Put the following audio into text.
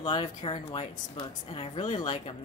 A lot of Karen White's books, and I really like them.